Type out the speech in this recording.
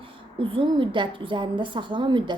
Uzun müddət üzərində saxlama müddəti.